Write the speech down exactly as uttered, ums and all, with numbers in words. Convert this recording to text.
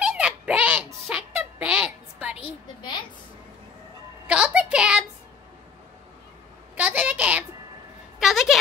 In the bins. Check the bins, buddy. The vents? Go to the cams. Go to the cams. Go to the cams.